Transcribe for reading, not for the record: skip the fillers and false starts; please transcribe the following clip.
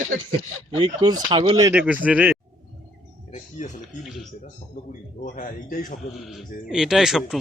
এই কোন ছাগলে এটা করছে রে? এটা কি আসলে কি বুঝাইছে? এটা স্বপ্নপুরী। ও হ্যাঁ, এইটাই স্বপ্নপুরী বুঝাইছে। এটাই স্বপ্ন।